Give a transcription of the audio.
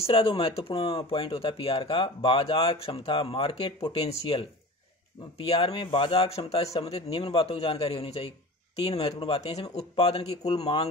तीसरा जो महत्वपूर्ण पॉइंट होता है पीआर का, बाजार क्षमता, market potential. PR में बाजार क्षमता से संबंधित निम्न बातों की जानकारी होनी चाहिए। तीन महत्वपूर्ण बातें हैं इसमें। उत्पादन की कुल मांग।